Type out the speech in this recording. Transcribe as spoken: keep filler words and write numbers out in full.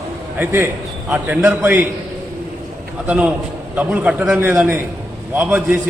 అయితే ఆ టెండర్పై అతను డబ్బులు కట్టడం లేదని వాపస్ చేసి.